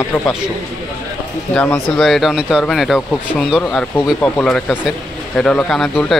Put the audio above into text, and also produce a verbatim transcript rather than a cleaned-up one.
মাত্র পাঁচশো। German silver এটাও নিতে পারবেন, এটাও খুব সুন্দর আর খুবই পপুলার একটা সেট। এটা হলো কানের দুলটা।